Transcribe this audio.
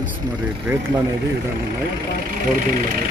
మరి రేట్లు అనేది ఈ విధంగా ఉన్నాయి. కోడిదూడల.